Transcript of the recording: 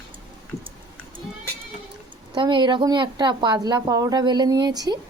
তো আমি এইরকমই একটা পাতলা পরোটা বেলে নিয়েছি।